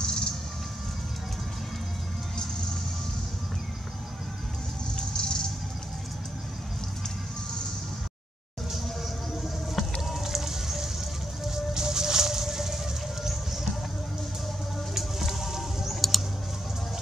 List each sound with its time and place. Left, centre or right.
0.0 s music: left
4.9 s music: left
10.0 s fire: centre
11.4 s music: centre
15.2 s music: centre